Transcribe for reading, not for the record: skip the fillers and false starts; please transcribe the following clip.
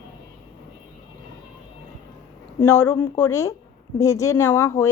নরম করে ভেজে নেওয়া হয়ে।